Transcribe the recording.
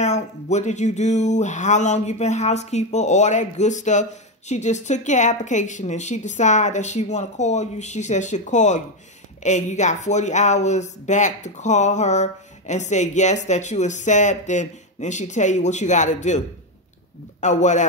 What did you do? How long you been housekeeper? All that good stuff. She just took your application and she decided that she want to call you. She said she'd call you. And you got 40 hours back to call her and say yes, that you accept. And then she tell you what you got to do or whatever.